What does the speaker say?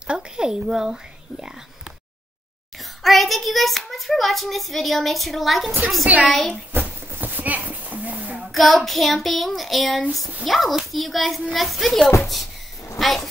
Okay, well, yeah. Alright, thank you guys so much for watching this video. Make sure to like and subscribe. Go camping, and yeah, we'll see you guys in the next video, which I...